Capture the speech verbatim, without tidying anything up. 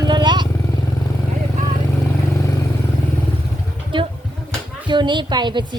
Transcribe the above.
แล้วแหละ จุ จูนี้ไปไปสิ